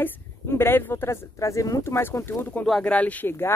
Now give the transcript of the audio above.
Em breve vou trazer muito mais conteúdo quando o Agrale chegar.